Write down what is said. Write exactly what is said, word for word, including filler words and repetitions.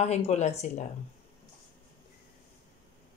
Ko lang sila.